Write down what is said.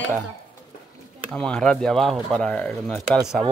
Vamos a agarrar de abajo para donde está el sabor.